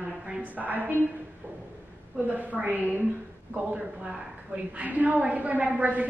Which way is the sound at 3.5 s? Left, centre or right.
Right.